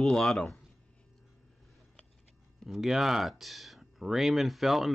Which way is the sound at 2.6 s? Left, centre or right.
Centre.